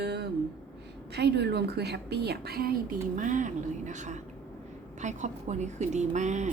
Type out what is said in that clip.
ม ไพ่โดยรวมคือ happy อะไพ่ดีมากเลยนะคะ ไพ่ครอบครัวนี้คือดีมาก